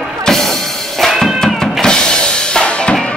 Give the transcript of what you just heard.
(no speech)